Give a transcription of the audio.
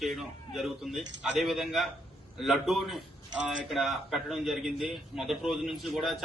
చేయడం జరుగుతుంది. అదేవిధంగా లడ్డూని ఇక్కడ పెట్టడం జరిగింది. మొదటి రోజు నుంచి కూడా.